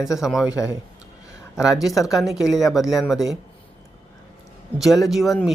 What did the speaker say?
यांचा समावेश आहे. राज्य सरकारने केलेल्या बदल्यांमध्ये जलजीवन.